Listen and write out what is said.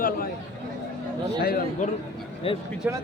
গরুর পিছনে।